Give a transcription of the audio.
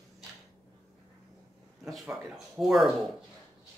That's fucking horrible.